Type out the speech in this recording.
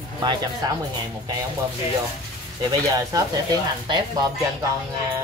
360.000 một cây ống bơm Rio. Thì bây giờ shop sẽ tiến hành test bơm trên con.